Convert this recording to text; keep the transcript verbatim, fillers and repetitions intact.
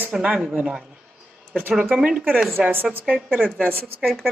असतो ना आम्ही बनवायला. तर थोडं कमेंट करत जा, सबस्क्राईब करत जा, सबस्क्राईब.